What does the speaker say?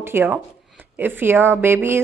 Here, if your baby